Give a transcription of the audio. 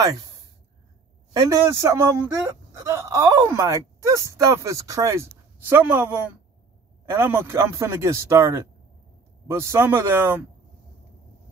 Life. And then some of them, oh my, this stuff is crazy. Some of them, and I'm finna get started, but some of them